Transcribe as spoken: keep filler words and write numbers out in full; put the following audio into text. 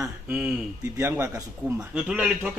Mm. Bibi yangu akasukuma. Tule alitoka.